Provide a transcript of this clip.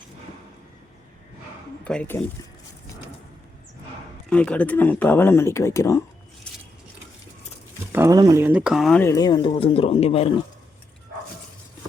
பறிக்கணும். அதுக்கடுத்து நம்ம பவளமல்லிக்கு வைக்கிறோம். பவளமல்லி வந்து காலையிலே வந்து உதிர்ந்துடும். இங்கே பாருங்கள்.